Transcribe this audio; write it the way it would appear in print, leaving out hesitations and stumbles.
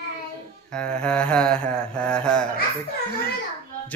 হ্যাঁ হ্যাঁ হ্যাঁ হ্যাঁ হ্যাঁ হ্যাঁ।